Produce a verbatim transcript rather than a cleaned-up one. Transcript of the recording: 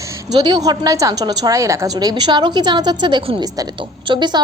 যদিও ঘটনায় চাঞ্চল্য ছড়ায় এলাকা জুড়ে। এই বিষয়ে আরও কি জানা যাচ্ছে দেখুন বিস্তারিত। চব্বিশ।